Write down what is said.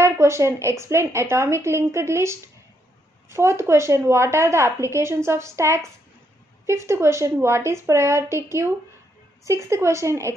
Third question, explain atomic linked list. Fourth question, what are the applications of stacks? Fifth question, what is priority queue? Sixth question,